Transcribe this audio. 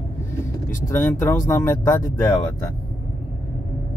Entramos na metade dela, tá?